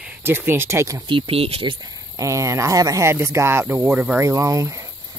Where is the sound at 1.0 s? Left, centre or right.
Right.